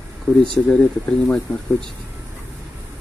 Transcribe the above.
Курить сигареты, принимать наркотики.